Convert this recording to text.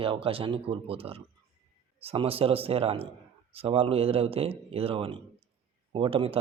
అవకాశాన్ని కోల్పోతారు. సమస్యలొస్తే రానీ, సవాళ్లు ఎదురైతే ఎదురవనీ, ఓటమి.